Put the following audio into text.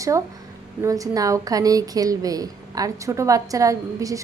বলছে না, ওখানেই খেলবে। আর ছোট বাচ্চারা বিশেষ।